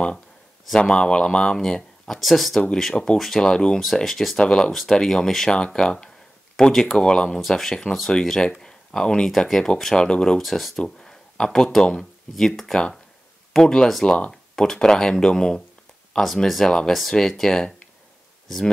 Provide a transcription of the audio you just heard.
Zamávala mámě a cestou, když opouštěla dům, se ještě stavila u starého myšáka, poděkovala mu za všechno, co jí řekl, a on jí také popřál dobrou cestu. A potom Jitka podlezla pod prahem domu a zmizela ve světě.